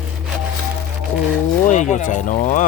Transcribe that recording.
โอ้ย อยู่ไสน้อ